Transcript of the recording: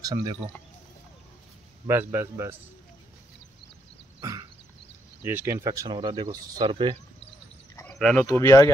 देखो, बस बस बस, ये इसके इन्फेक्शन हो रहा है देखो सर पे। रेनो तो भी आ गया।